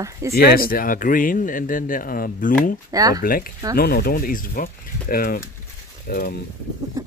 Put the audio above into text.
Yes, It's ready. They are green and then they are blue or black. No, don't eat the frog.